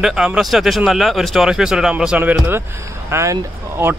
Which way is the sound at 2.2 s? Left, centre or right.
Right.